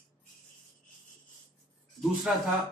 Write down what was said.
दूसरा था